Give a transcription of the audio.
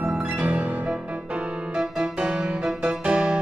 (no speech)